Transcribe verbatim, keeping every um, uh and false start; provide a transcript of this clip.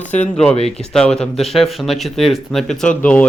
Циліндрові, які стали там дешевше на чотириста, на п'ятсот доларів.